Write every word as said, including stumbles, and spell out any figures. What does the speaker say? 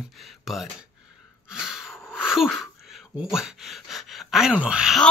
But whew, I don't know how.